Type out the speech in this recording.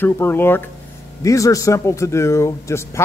Trooper look. These are simple to do. Just pop.